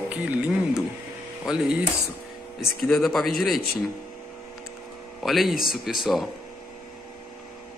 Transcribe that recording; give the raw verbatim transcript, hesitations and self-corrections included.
Que lindo. Olha isso. Esse aqui deve dar pra ver direitinho. Olha isso, pessoal.